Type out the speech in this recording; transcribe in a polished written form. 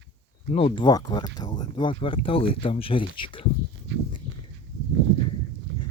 Ну, два квартали. Два квартали, і там вже річка.